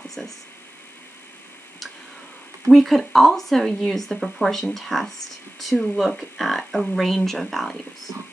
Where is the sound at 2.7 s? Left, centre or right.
Centre.